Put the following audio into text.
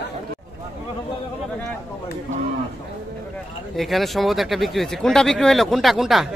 এখানে সম্ভবত একটা বিক্রি হয়েছে। কোনটা বিক্রি হলো? কোনটা কোনটা?